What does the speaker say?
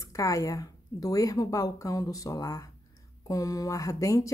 Caia do ermo balcão do solar, como um ardente.